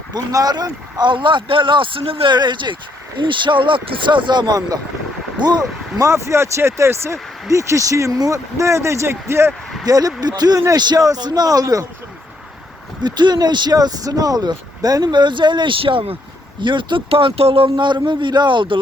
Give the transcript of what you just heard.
Bunların Allah belasını verecek. İnşallah kısa zamanda. Bu mafya çetesi bir kişiyi mutlu edecek diye gelip bütün eşyasını alıyor. Bütün eşyasını alıyor. Benim özel eşyamı, yırtık pantolonlarımı bile aldılar.